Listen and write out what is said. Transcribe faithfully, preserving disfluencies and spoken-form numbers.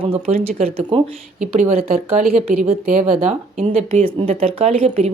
அவங்க புரிஞ்சுக்கிறதுக்கும் இப்படி ஒரு தற்காலிக பிரிவு தேவை தான். இந்த பி இந்த தற்காலிக பிரிவு.